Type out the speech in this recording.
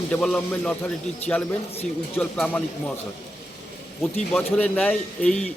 Development অথরিটির chairman Shri উজ্জ্বল প্রামাণিক মহাশয়। প্রতি বছরের ন্যায় এই